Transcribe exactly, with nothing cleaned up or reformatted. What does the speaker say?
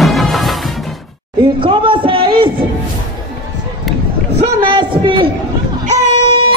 E com vocês, Vanesp.